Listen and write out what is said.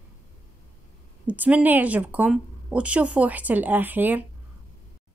نتمنى يعجبكم وتشوفوه حتى الأخير.